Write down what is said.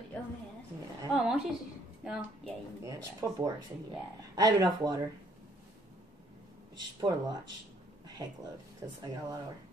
Oh, yeah. Yeah. Oh, why don't you? No, yeah, you need Yeah, just pour borax in here. Yeah. I have enough water. Just pour a lot. A heck load, because I got a lot of water.